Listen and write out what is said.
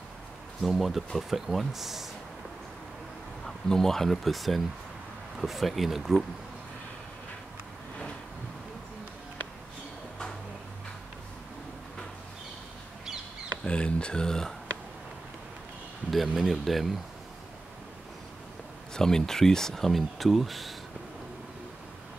No more the perfect ones. No more 100% perfect in a group. And there are many of them, some in threes, some in twos.